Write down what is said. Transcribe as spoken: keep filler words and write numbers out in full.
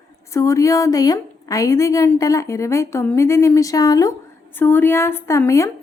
సూర్యోదయం ఐదు గంటల ఇరవై తొమ్మిది నిమిషాలు, సూర్యాస్తమయం.